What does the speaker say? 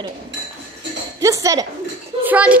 Just said it. Try to.